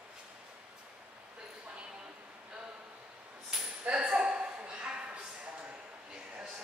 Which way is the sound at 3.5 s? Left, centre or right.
Right.